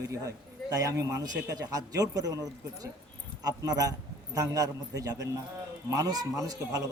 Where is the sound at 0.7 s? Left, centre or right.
Right.